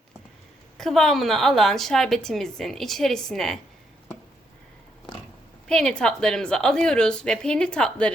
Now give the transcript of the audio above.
Kıvamını alan şerbetimizin içerisine peynir tatlarımızı alıyoruz ve peynir tatları